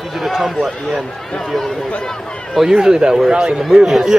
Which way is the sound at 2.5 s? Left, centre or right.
Centre.